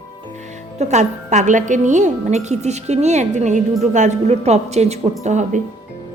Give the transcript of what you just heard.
তো পাগলাকে নিয়ে, মানে ক্ষিতীশকে নিয়ে একদিন এই দুটো গাছগুলো টপ চেঞ্জ করতে হবে।